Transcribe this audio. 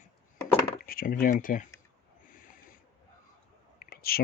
Ściągnięty. Patrzymy.